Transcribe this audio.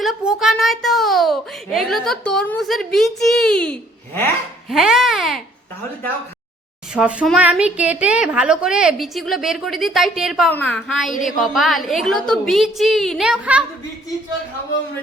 এগুলো পোকা নয় তো, এগুলো তো তরমুজের বিচি। হ্যাঁ। হ্যাঁ। তাহলে দাও। সব সময় আমি কেটে ভালো করে বিচিগুলো বের করে দিই, তাই টের পাও না। হাই রে কপাল, এগুলো তো বিচি, নেও খাও। বিচি, চল খাবো আমরা।